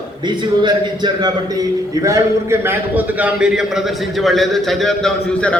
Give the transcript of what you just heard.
DCO గారికి ఇచ్చారు కాబట్టి ఈవేళ ఊరికే మేకపోతు గాంభీర్యం ప్రదర్శించి వాళ్ళు ఏదో చదివేద్దామని చూశారు.